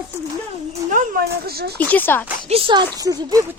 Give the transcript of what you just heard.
Biliyor musun? İnanmayın arkadaşlar. 2 saat. Bir saat sürdü. Bir buçuk.